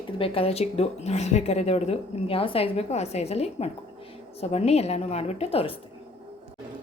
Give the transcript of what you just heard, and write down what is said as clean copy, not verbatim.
ಚಿಕ್ಕದು ಬೇಕಾದರೆ ಚಿಕ್ಕದು, ದೊಡ್ಡದು ಬೇಕಾದ್ರೆ ದೊಡ್ಡದು, ನಿಮ್ಗೆ ಯಾವ ಸೈಜ್ ಬೇಕೋ ಆ ಸೈಜಲ್ಲಿ ಮಾಡ್ಕೊಳ್ಳಿ. ಸೊ ಬನ್ನಿ, ಎಲ್ಲನೂ ಮಾಡಿಬಿಟ್ಟು ತೋರಿಸ್ತೇನೆ.